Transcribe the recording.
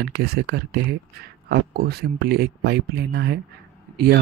कैसे करते हैं। आपको सिंपली एक पाइप लेना है। या।